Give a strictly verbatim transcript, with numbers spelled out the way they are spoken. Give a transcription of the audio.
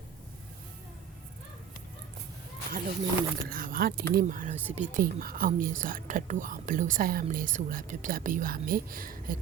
အားလုံးပဲမင်္ဂလာပါ။ဒီနေ့မှာတော့စပျစ်သီးမှာအောင်မြင်စွာထွက်တိုးအောင်ဘယ်လိုစိုက်ရမလဲဆိုတာပြောပြပေးပါမယ်။